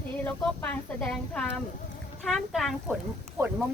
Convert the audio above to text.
แล้วก็ปางแสดงธรรมท่ามกลางผลมะ